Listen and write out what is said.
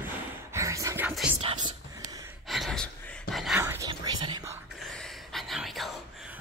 Everything up these steps. And now I can't breathe anymore. And then we go.